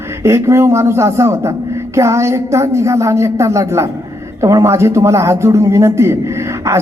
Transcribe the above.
एकमेव माणूस असा होता की हा एकटा निघाला आणि एकटा लढला. त्यामुळे माझी तुम्हाला हात जोडून विनंती आहे.